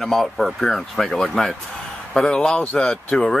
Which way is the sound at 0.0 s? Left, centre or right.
Centre.